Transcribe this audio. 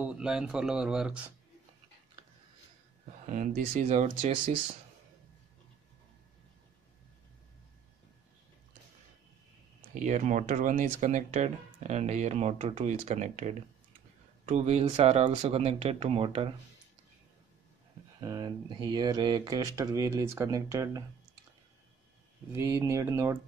Line follower works. And this is our chassis. Here motor 1 is connected and here motor 2 is connected. Two wheels are also connected to motor. And here a caster wheel is connected. We need not